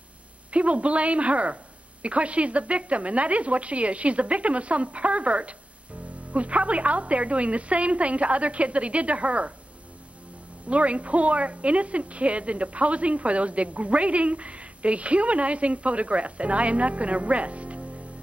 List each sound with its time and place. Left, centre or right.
0.5 s speech: right
10.7 s speech: right